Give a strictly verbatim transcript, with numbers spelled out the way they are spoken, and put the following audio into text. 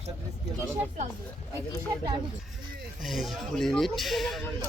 এই ফুল ইউনিট।